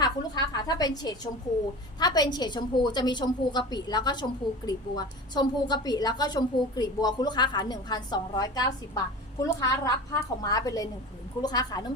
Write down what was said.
ค่ะคุณลูกค้าค่ะถ้าเป็นเฉดชมพู ถ้าเป็นเฉดชมพูจะมีชมพูกะปิแล้วก็ชมพูกลีบบัว ชมพูกะปิแล้วก็ชมพูกลีบบัว คุณลูกค้าขา1,290 บาท คุณลูกค้ารับผ้าขาวม้าไปเลยหนึ่งผืน คุณลูกค้าขา